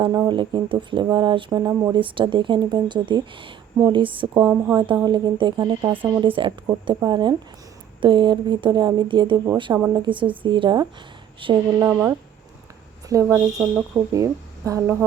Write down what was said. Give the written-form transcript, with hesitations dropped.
তা না হলে কিন্তু ফ্লেভার আসবে না। মরিচটা দেখে নেবেন, যদি মরিচ কম হয় তাহলে কিন্তু এখানে কাঁচামরিচ অ্যাড করতে পারেন। তো এর ভিতরে আমি দিয়ে দেব সামান্য কিছু জিরা, সেগুলো আমার ফ্লেভারের জন্য খুবই ভালো।